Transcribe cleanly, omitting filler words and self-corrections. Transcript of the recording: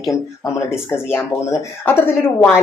നമ്മൾ ഡിസ്കസ് ചെയ്യാൻ പോകുന്നത്. അത്തരത്തിലൊരു.